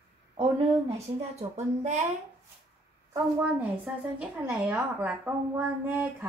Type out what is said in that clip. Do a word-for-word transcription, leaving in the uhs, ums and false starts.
오늘 날씨가 좋은데 공원에서 산책할래요? Hoặc là 공원에.